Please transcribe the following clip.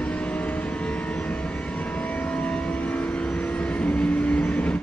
(no speech)